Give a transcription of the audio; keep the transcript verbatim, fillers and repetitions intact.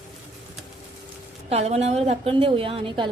कालवणावर झाकण देऊया आणि काल.